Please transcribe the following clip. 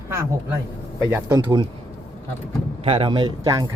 5-6 ไร่ ประหยัดต้นทุน ครับ ถ้าเราไม่จ้าง